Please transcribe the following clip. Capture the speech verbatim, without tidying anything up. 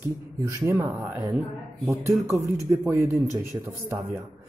Już nie ma A N, bo tylko w liczbie pojedynczej się to wstawia.